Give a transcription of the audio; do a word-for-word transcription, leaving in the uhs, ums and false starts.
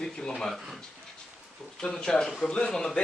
Кілометри. Тобто це означає, що приблизно на